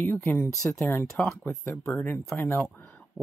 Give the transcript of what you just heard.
You can sit there and talk with the bird and find out